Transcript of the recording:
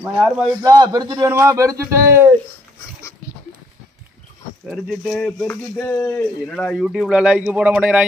யாருமா வீட்டுல பெருச்சிட்டு வேணுமா? பெருச்சிட்டு பெருச்சிட்டு பெருச்சிட்டு. என்னடா யூடியூப்ல லைக் போட மாட்டேங்கிறாங்க.